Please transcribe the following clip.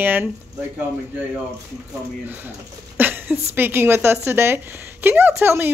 And they call me JR, but you can call me anytime. Speaking with us today. Can y'all tell me